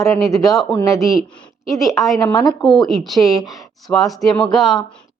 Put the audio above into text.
ఆహారనిధిగా ఉన్నది. ఇది ఆయన మనకు ఇచ్చే స్వాస్థ్యముగా.